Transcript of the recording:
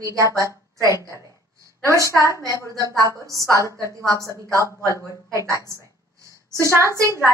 Media पर trend कर रहे हैं। नमस्कार, मैं हृदम ठाकुर स्वागत करती हूँ आप सभी का बॉलीवुड हेडलाइंस में। सुशांत सिंह।